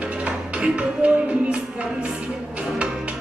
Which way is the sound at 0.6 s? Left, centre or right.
Centre.